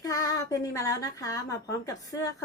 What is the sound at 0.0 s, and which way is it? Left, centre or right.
A woman's voice, centre.